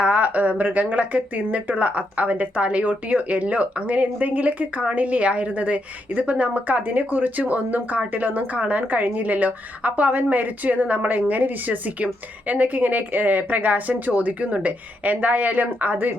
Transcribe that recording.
ആ മൃഗങ്ങളൊക്കെ തിന്നിട്ടുള്ള അവന്റെ തലയോട്ടിയോ എല്ലോ അങ്ങനെ എന്തെങ്കിലുമൊക്കെ കാണില്ലേ ആയിരുന്നത്? ഇതിപ്പോ നമുക്ക് അതിനെക്കുറിച്ചും ഒന്നും കാട്ടിലൊന്നും കാണാൻ കഴിഞ്ഞില്ലല്ലോ. അപ്പോൾ അവൻ മരിച്ചു എന്ന് നമ്മൾ എങ്ങനെ വിശ്വസിക്കും എന്നൊക്കെ ഇങ്ങനെ പ്രകാശൻ ചോദിക്കുന്നുണ്ട്. എന്തായാലും അത്